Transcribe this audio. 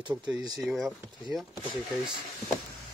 Took the ECU out to here just in case.